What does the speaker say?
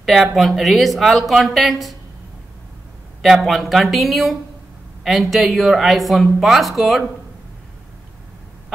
Tap on erase all contents. Tap on continue. Enter your iPhone passcode.